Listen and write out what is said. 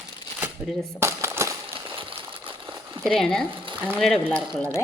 ഒരു രസം. ഇത്രയാണ് ആങ്ങളുടെ പിള്ളേർക്കുള്ളത്.